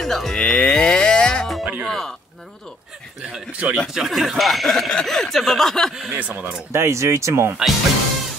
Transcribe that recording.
えあり得る。なるほど。口悪い。じゃあババア。姉様だろう。第11問。はい。